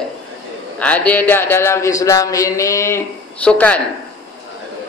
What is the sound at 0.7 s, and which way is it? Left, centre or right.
Speech, centre.